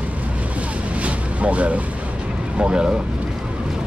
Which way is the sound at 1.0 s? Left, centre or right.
Right.